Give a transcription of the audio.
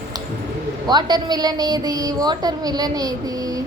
Water melon ఏది? Water melon ఏది?